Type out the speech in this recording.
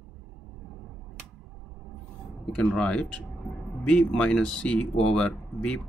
You can write B minus C over B.